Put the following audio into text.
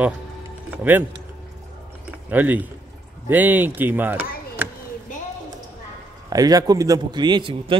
Ó, tá vendo? Olha aí, bem queimado. Aí já combinamos pro cliente, o tanque.